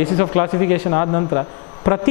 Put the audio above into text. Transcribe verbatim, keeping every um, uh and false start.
Basis of classification ಆದ ನಂತರ ಪ್ರತಿ.